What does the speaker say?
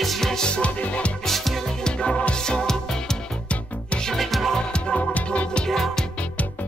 Yeux sont des lacs mystérieux dans l'ensemble, et je vais dans ton regard.